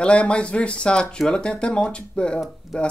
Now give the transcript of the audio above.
Ela é mais versátil, ela tem até mount.